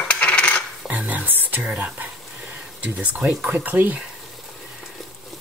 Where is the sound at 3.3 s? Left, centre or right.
Centre.